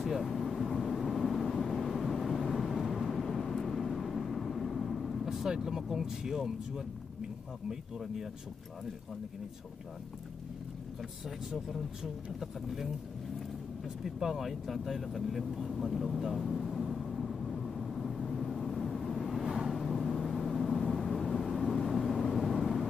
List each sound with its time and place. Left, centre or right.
0.2 s vehicle: centre
5.5 s speech: centre
11.2 s speech: centre
13.8 s vehicle: centre